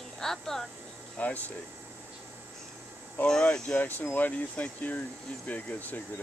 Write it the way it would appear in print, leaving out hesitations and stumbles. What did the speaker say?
Up on me. I see. All right, Jackson, why do you think you'd be a good secret